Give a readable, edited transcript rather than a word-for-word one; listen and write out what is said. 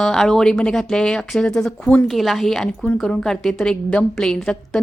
आळूवडीमध्ये घातले, अक्षरशः त्याचा खून केला आहे आणि खून करून काढते तर एकदम प्लेन रक्त.